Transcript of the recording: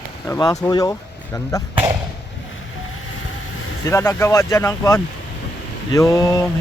Ay, mga suyo, oh. Ganda. Sila nagawa dyan ng kuan. Yung